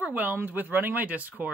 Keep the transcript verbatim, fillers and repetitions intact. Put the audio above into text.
Overwhelmed with running my Discord.